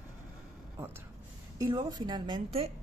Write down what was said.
Otro. Y luego finalmente